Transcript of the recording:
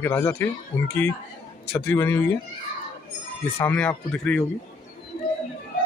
के राजा थे, उनकी छतरी बनी हुई है। ये सामने आपको दिख रही होगी।